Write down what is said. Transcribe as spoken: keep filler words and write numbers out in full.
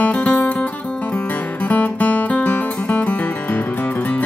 (no speech)